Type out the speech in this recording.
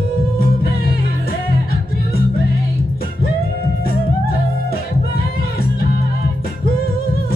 Baby.